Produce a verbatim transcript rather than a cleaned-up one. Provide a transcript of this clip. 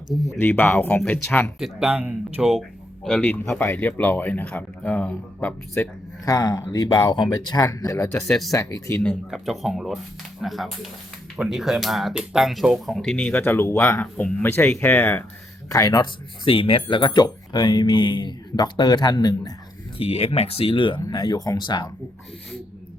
Rebound Compression ติดตั้งโช้ค Öhlins เข้าไปเรียบร้อยนะครับ ก็ปรับเซตค่า Rebound Compression เดี๋ยวเราจะเซต sag อีกทีหนึ่งกับเจ้าของรถนะครับ คนที่เคยมาติดตั้งโช้คของที่นี่ก็จะรู้ว่าผมไม่ใช่แค่ไขน็อตสี่เม็ดแล้วก็จบ เคยมีด็อกเตอร์ท่านหนึ่งนะขี่ X-Max สีเหลืองนะอยู่คลองสาม